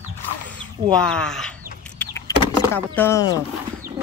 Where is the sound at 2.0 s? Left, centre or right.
Centre.